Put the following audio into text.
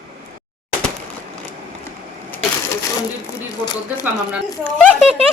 চন্ডির পুরীর বোটত গেছিলাম আমরা।